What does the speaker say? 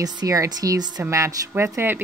CRTs to match with it.